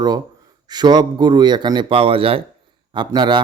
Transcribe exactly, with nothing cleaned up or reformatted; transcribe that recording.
সব গরু এখানে পাওয়া যায়। আপনারা।